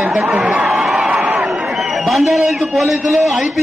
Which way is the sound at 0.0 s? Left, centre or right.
Centre.